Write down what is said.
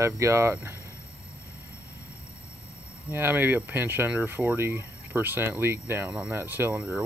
I've got, yeah, maybe a pinch under 40% leakdown on that cylinder.